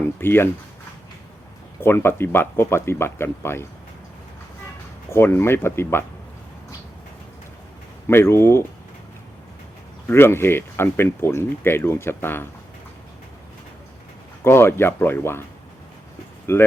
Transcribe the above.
เพียร คนปฏิบัติก็ปฏิบัติกันไป คนไม่ปฏิบัติ ไม่รู้เรื่องเหตุอันเป็นผลแก่ดวงชะตา ก็อย่าปล่อยวาง